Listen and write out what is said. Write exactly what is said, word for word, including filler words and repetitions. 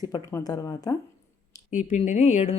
పట్టుకున్న తర్వాత ఈ పిండిని ఏడు.